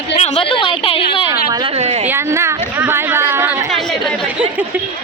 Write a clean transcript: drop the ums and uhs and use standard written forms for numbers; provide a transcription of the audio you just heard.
थांबा, तुम्हाला टाइम आहे. मला वेळ. यांना बाय बाय.